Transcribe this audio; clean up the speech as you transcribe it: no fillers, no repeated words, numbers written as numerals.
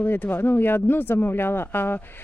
Два. Ну, я одну замовляла, а